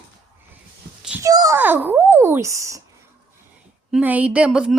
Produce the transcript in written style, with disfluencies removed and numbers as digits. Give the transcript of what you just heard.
Що, гусь? Ми йдемо з.